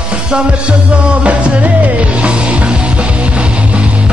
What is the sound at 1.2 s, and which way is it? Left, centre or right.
Music, right.